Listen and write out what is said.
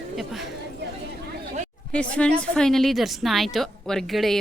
ಯಪ್ಪ. S friends, finally ದರ್ಶನ ಆಯಿತು. ಹೊರ್ಗಡೆ.